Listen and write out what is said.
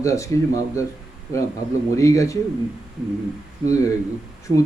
দাসকে, যে মাধব দাস ওরা ভাবলো মরেই গেছে, সমুদ্র।